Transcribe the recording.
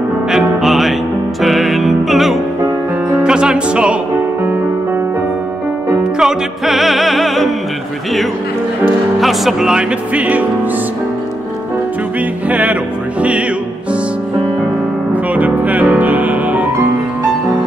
And I turn blue, 'cause I'm so codependent with you. How sublime it feels to be head over heels codependent.